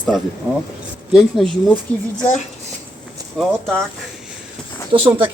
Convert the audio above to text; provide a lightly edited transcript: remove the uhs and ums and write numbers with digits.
Stawie. O, piękne zimówki widzę. O tak. To są takie.